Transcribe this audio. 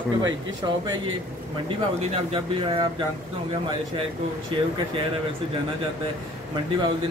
आपके भाई की शॉप है ये मंडी बहाउद्दीन। आप जब भी आए आप जानते होंगे हमारे शहर को, शेरों का शहर है वैसे जाना जाता है मंडी बहाउद्दीन।